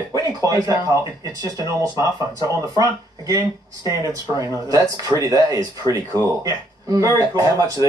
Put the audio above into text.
When you close that, Carl, it's just a normal smartphone. So on the front, again, standard screen. That's pretty. That is pretty cool. Yeah, very cool. How much are